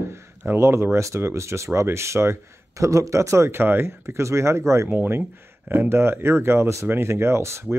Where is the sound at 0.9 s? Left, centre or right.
Right.